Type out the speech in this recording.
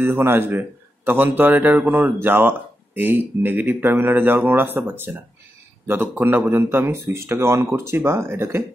যখন আসবে তখন তো আর এটার কোনো যাওয়া, এই নেগেটিভ টার্মিনালে যাওয়ার কোনো রাস্তা পাচ্ছে না, যতক্ষণ না পর্যন্ত আমি সুইচটাকে অন করছি বা এটাকে।